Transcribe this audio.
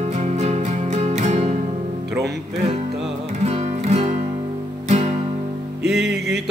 Trompeta y guitarra.